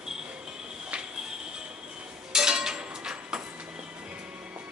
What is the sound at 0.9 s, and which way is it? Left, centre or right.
Music, right.